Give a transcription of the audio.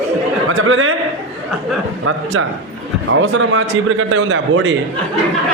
చెప్పలేదే రచ్చ అవసరమా? చీపురు కట్ట ఉంది ఆ బోడి.